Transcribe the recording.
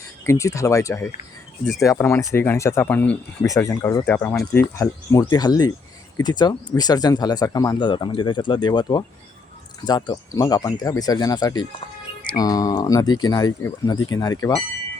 किंचित हलवायची आहे. त्याप्रमाणे श्री गणेशाचं आपण विसर्जन करतो, त्याप्रमाणे ती मूर्ती हलली की तिचं विसर्जन झाल्यासारखं मानलं जातं, म्हणजे त्याच्यातलं देवत्व जातं. मग आपण त्या विसर्जनासाठी नदीकिनारी किंवा.